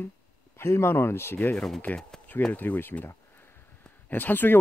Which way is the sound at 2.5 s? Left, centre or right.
Left.